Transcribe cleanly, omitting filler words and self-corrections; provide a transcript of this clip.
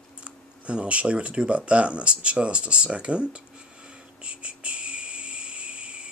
And I'll show you what to do about that in just a second.